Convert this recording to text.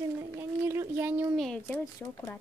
Я не умею делать все аккуратно.